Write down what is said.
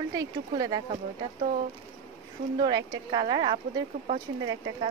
একটু খুলে দেখাবো। এটা তো সুন্দর একটা কালার, আপুদের খুব পছন্দের একটা কালার।